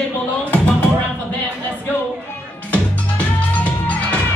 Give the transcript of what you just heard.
Polo, one more round for them. Let's go.